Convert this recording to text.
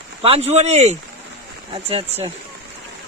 পান সুপারি। আচ্ছা আচ্ছা।